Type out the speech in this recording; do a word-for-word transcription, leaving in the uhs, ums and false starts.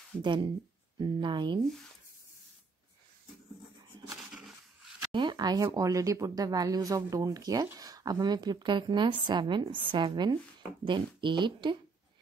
Then nine. I have already put the values of don't care. अब हमें put करना है seven, seven, then eight.